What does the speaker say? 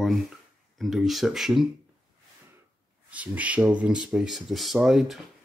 One in the reception, some shelving space to the side.